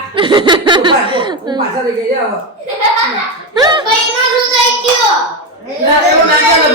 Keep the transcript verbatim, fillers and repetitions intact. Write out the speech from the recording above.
હું પાછળ રહી ગઈ હવે. ભાઈમાં શું થઈ ગયું? ના, એવું ના ચાલે.